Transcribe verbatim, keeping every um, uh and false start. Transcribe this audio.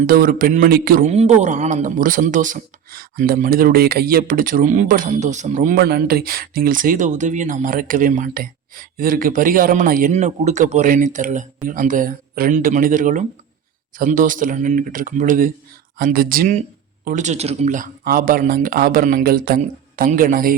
அந்த ஒரு பெண்மணிக்கு ரொம்ப ஒரு ஆனந்தம், ஒரு சந்தோஷம். அந்த மனிதருடைய கையை பிடிச்சி ரொம்ப சந்தோஷம், ரொம்ப நன்றி, நீங்கள் செய்த உதவியை நான் மறக்கவே மாட்டேன். இதற்கு பரிகாரமாக நான் என்ன கொடுக்க போகிறேன்னு தெரில. அந்த ரெண்டு மனிதர்களும் சந்தோஷத்தில் நின்றுக்கிட்டு இருக்கும் பொழுது அந்த ஜின் ஒளிச்சு வச்சுருக்கும்ல ஆபரணங்கள் ஆபரணங்கள் தங் தங்க நகை.